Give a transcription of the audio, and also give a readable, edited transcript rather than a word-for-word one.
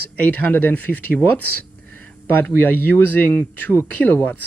850 watts, but we are using 2 kilowatts.